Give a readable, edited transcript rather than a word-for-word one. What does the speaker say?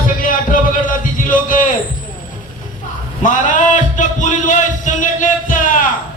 सगळे 18 पगड जातीची लोक आहेत. महाराष्ट्र पोलीस बॉय संघटनेचा.